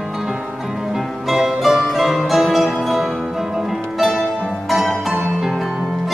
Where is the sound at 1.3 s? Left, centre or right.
Centre.